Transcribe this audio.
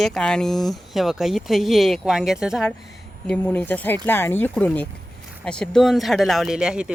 एक आणि हे बघा इथं हे एक वांग्याचं झाड लिंबुणीच्या साईडला आणि इकडून एक, असे दोन झाडं लावलेले आहेत.